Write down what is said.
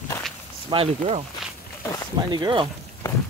Smiley girl. A smiley girl.